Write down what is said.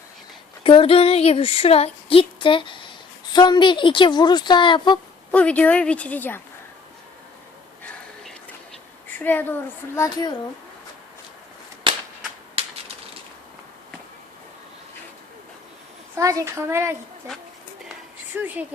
Gördüğünüz gibi şura gitti. Son bir iki vuruş daha yapıp bu videoyu bitireceğim. Şuraya doğru fırlatıyorum. Sadece kamera gitti. Şu şekilde.